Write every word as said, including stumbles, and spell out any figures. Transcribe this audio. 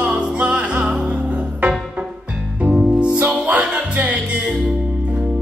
My heart. So why not take it?